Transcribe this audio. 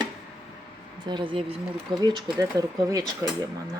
Зараз я візьму рукавичку, де та рукавичка є в мене?